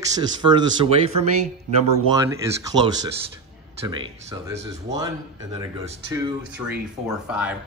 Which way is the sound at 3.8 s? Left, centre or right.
Centre.